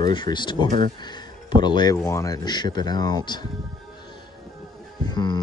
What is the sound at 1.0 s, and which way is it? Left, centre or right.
Speech, centre.